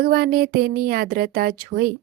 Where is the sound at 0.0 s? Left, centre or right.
Right.